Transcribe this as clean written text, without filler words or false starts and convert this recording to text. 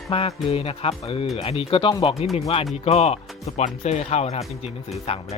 มากๆเลยนะครับเอออันนี้ก็ต้องบอกนิดนึงว่าอันนี้ก็สปอนเซอร์เข้านะครับ จริงๆหนังสือสั่งไปแล้ว